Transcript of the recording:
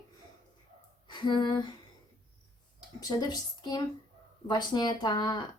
Przede wszystkim właśnie ta